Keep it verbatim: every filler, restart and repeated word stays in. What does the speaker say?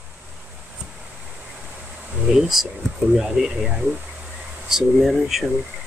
Okay, so kunwari, ayan. So, meron siyang